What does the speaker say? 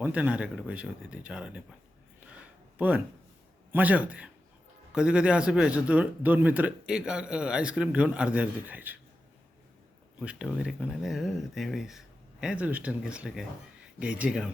कोणत्या नाऱ्याकडे पैसे होते ते 4 आणे पण. पण मजा होते. कधी कधी असं बी व्हायचं, दोन मित्र एक आईस्क्रीम घेऊन अर्धे अर्धे खायचे. गोष्ट वगैरे कोणाला हो त्यावेळेस कायच गोष्ट कसलं काय घ्यायचे काम.